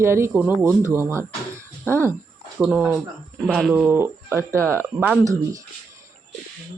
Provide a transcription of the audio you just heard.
কোনো বন্ধু আমার, হ্যাঁ, কোনো ভালো একটা বান্ধবী।